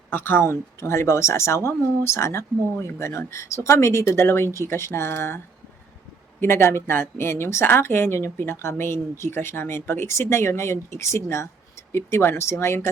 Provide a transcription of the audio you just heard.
Account. So, halimbawa sa asawa mo, sa anak mo, yung ganon. So, kami dito, dalawa yung GCash na ginagamit namin. Yung sa akin, yun yung pinaka-main GCash namin. Pag exceed na yun, ngayon exceed na, 51. O so ngayon.